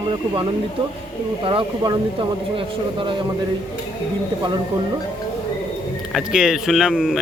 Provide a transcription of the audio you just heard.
আমরা খুব আনন্দিত এবং তারাও খুব আনন্দিত, আমাদের সঙ্গে একসঙ্গে তারা আমাদের এই দিনটা পালন করলো। আজকে শুনলাম।